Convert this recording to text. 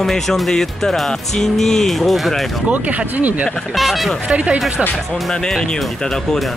ーメーションで言ったら125ぐらいの。合計8人でやったんですけど、2人退場したんですか。そんなねメニューをいただこうでは。